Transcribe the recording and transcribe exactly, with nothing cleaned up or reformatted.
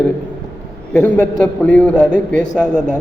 பெரும்பற்ற புலியூராரை பேசாததால்.